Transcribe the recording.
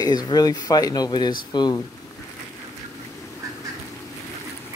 Is really fighting over this food.